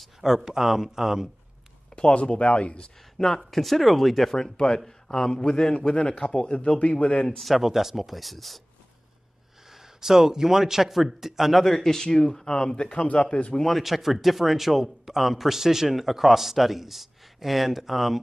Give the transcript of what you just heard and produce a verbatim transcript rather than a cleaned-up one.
or um, um, plausible values. Not considerably different, but um, within, within a couple, they'll be within several decimal places. So you want to check for another issue um, that comes up is we want to check for differential um, precision across studies. And um,